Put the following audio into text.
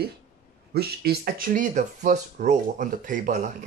Which is actually the first row on the table.